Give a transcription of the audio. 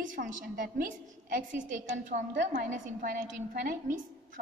Function, that means x is taken from the minus infinite to infinite, means.